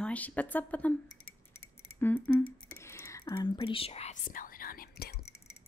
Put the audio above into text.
Why she puts up with him. Mm-mm. I'm pretty sure I've smelled it on him too.